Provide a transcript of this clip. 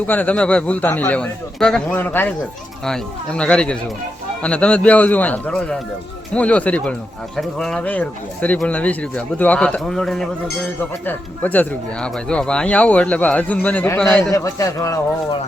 દુકાને તમે ભાઈ ભૂલતા નહીં લેવાનું કાકા. હું એનો કારીગર. હા, એમના કારીગર છો અને તમે જ બેહો છો અહીંયા. દરરોજ આ જાઉં. હું જો શરીફળનું? આ શરીફળના 2 રૂપિયા. શરીફળના 20 રૂપિયા બધું આખો. સુંદડી ને બધું જોઈએ તો 50. 50 રૂપિયા. હા ભાઈ, જો ભાઈ અહીંયા આવો એટલે ભાઈ અર્જુનભાઈની દુકાન આવી. 50 વાળા, 100 વાળા.